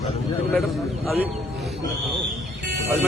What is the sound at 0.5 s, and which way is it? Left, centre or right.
Speech, centre.